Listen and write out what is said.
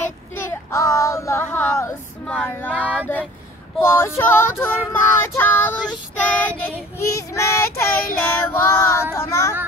Etti, Allah'a ısmarladı. Boş oturma çalış dedi, hizmet eyle vatana.